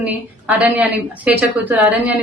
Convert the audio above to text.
అరణ్యాన్ని, స్వేచ్ఛ కూతురు అరణ్యాన్ని.